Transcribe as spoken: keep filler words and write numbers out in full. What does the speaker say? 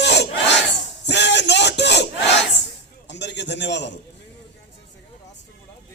Say no to. అందరికీ ధన్యవాదాలు.